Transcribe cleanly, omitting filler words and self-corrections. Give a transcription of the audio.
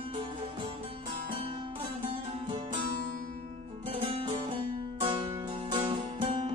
(no speech)